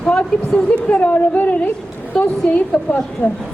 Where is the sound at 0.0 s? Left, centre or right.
Centre.